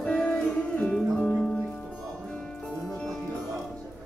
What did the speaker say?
楽曲的とか音楽的には。